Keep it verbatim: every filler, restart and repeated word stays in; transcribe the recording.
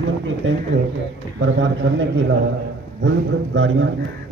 के टैंक को बर्बाद करने के अलावा बुलेट प्रूफ गाड़ियां।